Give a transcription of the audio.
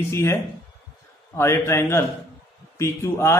है और ये ट्रायंगल PQR।